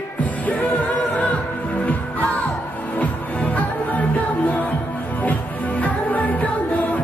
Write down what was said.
You, oh, I don't know.